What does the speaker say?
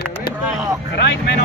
Right man.